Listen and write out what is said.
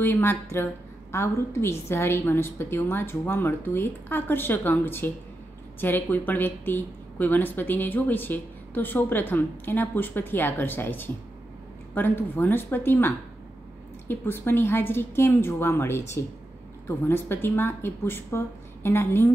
એ માત્ર આવૃત બીજધારી વનસ્પતિઓમાં જોવા મળતું એક આકર્ષક અંગ છે. જ્યારે કોઈ પણ વ્યક્તિ કોઈ વનસ્પતિને જોવે છે તો સૌપ્રથમ એના પુષ્પથી આકર્ષાય છે. પરંતુ વનસ્પતિમાં એ પુષ્પની હાજરી કેમ જોવા મળે છે? તો વનસ્પતિમાં એ પુષ્પ એના લિંગ